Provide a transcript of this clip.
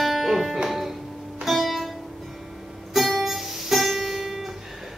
อื้อหือ